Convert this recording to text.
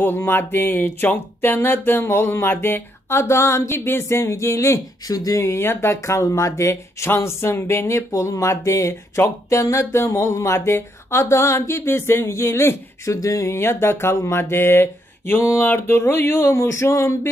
Bulmadı, çok denedim olmadı. Adam gibi sevgili şu dünyada kalmadı. Şansım beni bulmadı, çok denedim olmadı. Adam gibi sevgili şu dünyada kalmadı. Yıllardır uyumuşum.